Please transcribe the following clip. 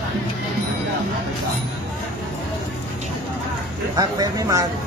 ทักเฟซไม่มา